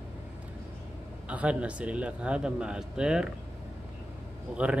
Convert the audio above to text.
أخذنا السريلاك هذا مع الطير وغرينا.